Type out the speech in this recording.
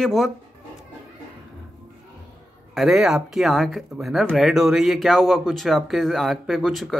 है बहुत। अरे आपकी आंख है ना रेड हो रही है, क्या हुआ? कुछ आपके आंख पे कुछ?